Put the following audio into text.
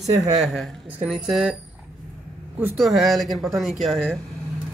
है इसके नीचे कुछ तो है, लेकिन पता नहीं क्या है।